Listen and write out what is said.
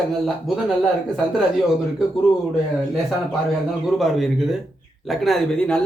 நல்லா புதன் நல்லா இருக்குது, சந்திர அதியோகம் இருக்குது, குருவுடைய லேசான பார்வையாக இருந்தாலும் குரு பார்வை இருக்குது, லக்னாதிபதி நல்ல.